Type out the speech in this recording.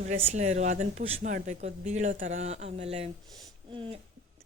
ರೆಸ್ಲರು ಅದನ್ನು ಪುಷ್ ಮಾಡಬೇಕು, ಅದು ಬೀಳೋ ಥರ. ಆಮೇಲೆ.